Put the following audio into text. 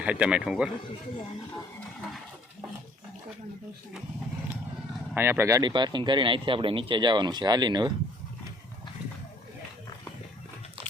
હાથા મેઠું ઉપર. અહીં આપણે ગાડી પાર્કિંગ કરીને અહીંથી આપણે નીચે જવાનું છે હાલીને હવે.